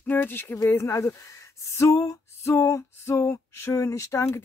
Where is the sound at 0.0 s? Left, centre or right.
Left.